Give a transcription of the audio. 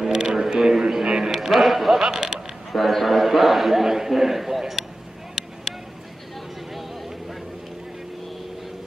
For Katie's and Rustler. 5-5-5, 10.